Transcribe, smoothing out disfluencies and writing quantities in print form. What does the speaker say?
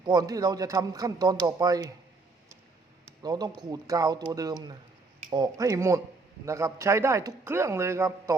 ก่อนที่เราจะทำขั้นตอนต่อไป เราต้องขูดกาวตัวเดิมนะ ออกให้หมดนะครับ ใช้ได้ทุกเครื่องเลยครับต่อ